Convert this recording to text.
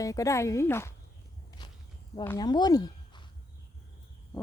ก็ได้อยู่นี่เนาะ ดอกหยังบุนี่